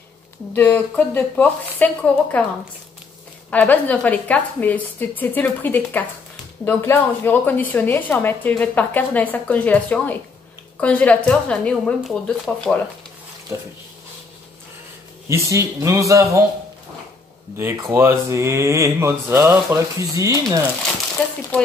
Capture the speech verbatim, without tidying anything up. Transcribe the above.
De côte de porc, cinq euros quarante. À la base, il nous en fallait quatre, mais c'était le prix des quatre. Donc là, je vais reconditionner, je vais en mettre, je vais mettre par quatre dans les sacs congélation. Et congélateur, j'en ai au moins pour deux trois fois là. Tout à fait. Ici, nous avons des croisés mozza pour la cuisine. Ça, c'est pour